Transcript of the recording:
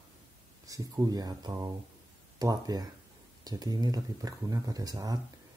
siku ya, atau plat ya. Jadi ini lebih berguna pada saat